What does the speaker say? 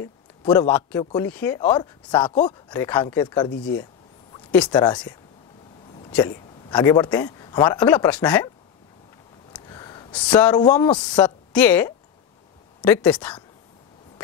पूरे वाक्य को लिखिए और सा को रेखांकित कर दीजिए इस तरह से। चलिए आगे बढ़ते हैं। हमारा अगला प्रश्न है, सर्वम सत्ये रिक्त स्थान।